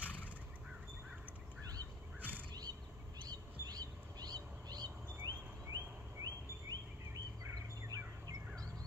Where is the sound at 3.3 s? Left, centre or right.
Right.